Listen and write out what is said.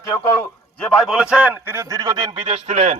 কেউ কেউ যে ভাই বলেছেন তিনি দীর্ঘদিন বিদেশ ছিলেন।